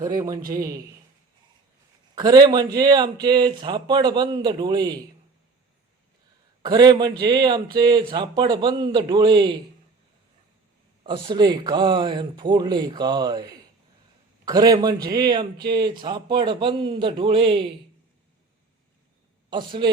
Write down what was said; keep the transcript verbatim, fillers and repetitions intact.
खरे म्हणजे खरे म्हणजे आमचे झापडबंद डोळे, खरे म्हणजे आमचे झापडबंद डोळे, असले काय अन फोडले काय. खरे म्हणजे आमचे झापडबंद डोळे असले.